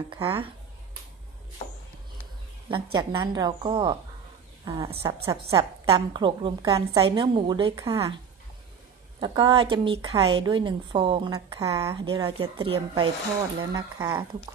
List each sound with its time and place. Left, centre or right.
0.1 s a woman's voice: centre
2.7 s a woman's voice: centre
9.2 s a woman's voice: centre